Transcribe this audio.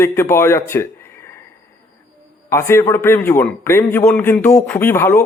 দেখতে পাওয়া যাচ্ছে। আসি এরপরে প্রেম জীবন। প্রেম জীবন কিন্তু খুবই ভালো।